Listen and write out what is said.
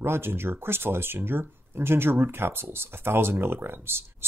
Raw ginger, crystallized ginger, and ginger root capsules, 1,000 milligrams.